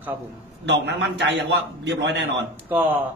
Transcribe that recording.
ครับผม ดอกนั้นมั่นใจยังว่าเรียบร้อยแน่นอน ก็